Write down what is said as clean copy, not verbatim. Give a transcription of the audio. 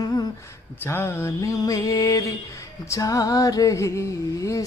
जान मेरी जा रही।